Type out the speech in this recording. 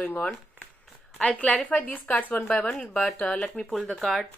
Going on. I'll clarify these cards one by one, but let me pull the card.